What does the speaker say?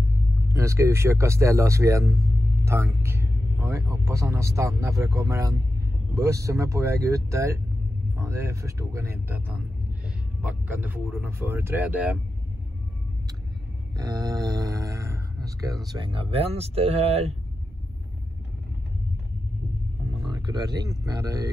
Nu ska vi försöka ställa oss vid en tank. Oj, hoppas han har stannat för det kommer en buss som är på väg ut där. Ja, det förstod han inte att han backande fordon och företräde. Nu ska jag svänga vänster här. Om man hade kunnat ringt med hade jag